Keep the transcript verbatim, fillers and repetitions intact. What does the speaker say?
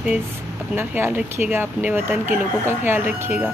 अपना ख्याल रखिएगा, अपने वतन के लोगों का ख्याल रखिएगा।